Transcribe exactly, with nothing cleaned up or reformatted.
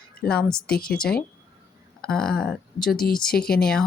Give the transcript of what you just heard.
Lumps দেখে যায়। আর যদি ছেঁকে নেওয়া।